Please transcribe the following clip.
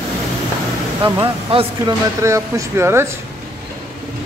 Ama az kilometre yapmış bir araç.